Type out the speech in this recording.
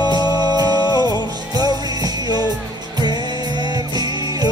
The Rio Grande.